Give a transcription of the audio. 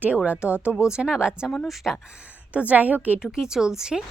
ওরা তো অত বোঝে না বাচ্চা মানুষটা। তো যাই হোক, এটুকুই চলছে।